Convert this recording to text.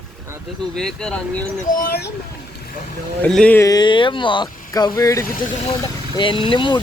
അത് സുബൈക്ക് ഇറങ്ങി. അല്ലേ മക്ക പേടിപ്പിച്ചിട്ട് പോണ്ട എന്നെ.